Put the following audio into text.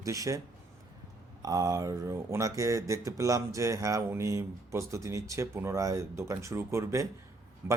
উদ্দেশ্যে। আর ওনাকে দেখতে পেলাম যে হ্যাঁ, উনি প্রস্তুতি নিচ্ছে, পুনরায় দোকান শুরু করবে। বা।